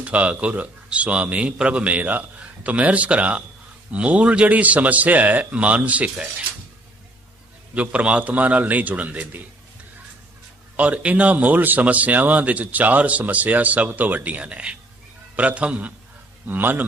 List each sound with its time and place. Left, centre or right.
0.0 s speech: right
7.8 s speech: right
10.8 s speech: right
16.5 s a man's voice: right